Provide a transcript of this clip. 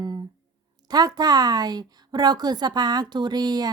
ทักทาย เราคือสภาอาร์คทูเรียน